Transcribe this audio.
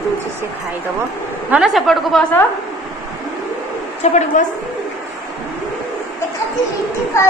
ଦଉଛି, ସେ ଖାଇଦବ। ଧନ, ସେପଟକୁ ବସ, ସେପଟକୁ ବସ।